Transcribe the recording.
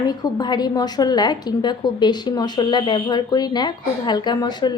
আমি খুব ভারী মশলা কিংবা খুব বেশি মশলা ব্যবহার করি না, খুব হালকা মশলা।